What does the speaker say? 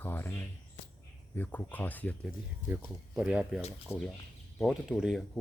کھا رہے آ۔ ویکھو خاصیت ایہدی، ویکھو بھریا پیا وا کولا، بہت توڑے آ۔